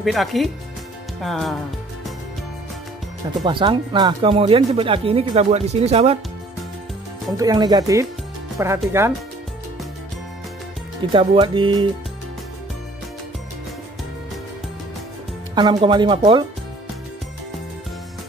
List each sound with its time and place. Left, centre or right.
0.0 s speech: centre
3.4 s speech: centre
7.3 s speech: centre
11.1 s speech: centre
15.5 s speech: centre